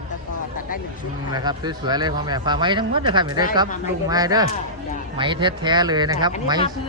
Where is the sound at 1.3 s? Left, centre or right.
Centre.